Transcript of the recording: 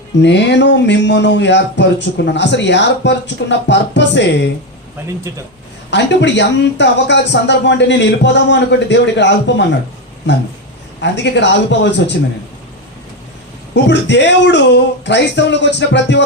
నేను మిమ్మును ఏర్పరచుకున్నాను. అసలు ఏర్పరచుకున్న పర్పసే ఫలించుట. అంటే ఇప్పుడు ఎంత అవకాశ సందర్భం అంటే నేను వెళ్ళిపోదాము అనుకుంటే దేవుడు ఇక్కడ ఆగిపోమన్నాడు నన్ను. అందుకే ఇక్కడ ఆగిపోవాల్సి వచ్చింది నేను. ఇప్పుడు దేవుడు క్రైస్తవులకు వచ్చిన ప్రతి